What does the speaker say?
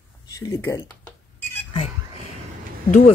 Deixa eu ligar ali. Aí. Duas.